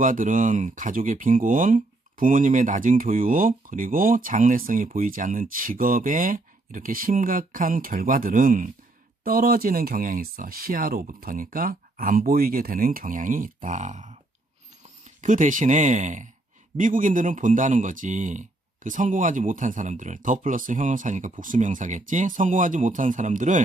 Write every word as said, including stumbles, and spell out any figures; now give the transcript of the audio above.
결과들은 가족의 빈곤, 부모님의 낮은 교육, 그리고 장래성이 보이지 않는 직업의 이렇게 심각한 결과들은 떨어지는 경향이 있어. 시야로부터니까 안 보이게 되는 경향이 있다. 그 대신에 미국인들은 본다는 거지. 그 성공하지 못한 사람들을, the 플러스 형용사니까 복수명사겠지. 성공하지 못한 사람들을.